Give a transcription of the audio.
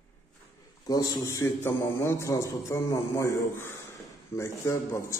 Gaz, su, svetda muammo, transportda muammo yo'q. Maktab, bog'cha.